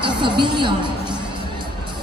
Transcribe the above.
Fabiliar.